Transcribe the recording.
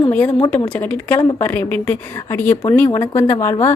மரியாதை மூட்டை முடிச்ச கட்டிட்டு கிளம்ப பாரு அப்படின்ட்டு. அடியே பொண்ணு உனக்கு வந்த வாழ்வா.